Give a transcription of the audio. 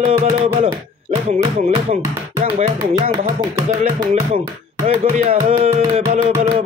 Balo, balo, balo. Lephung, lephung, lephung. Yang ba yaphung, yang ba haphung, kwchar lephung, lephung. Hei Goria, hei, balo, balo.